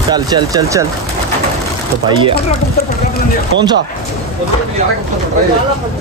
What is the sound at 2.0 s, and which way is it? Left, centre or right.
Speech, centre.